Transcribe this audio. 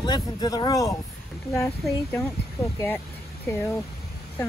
Listen to the rules. Lastly, don't forget to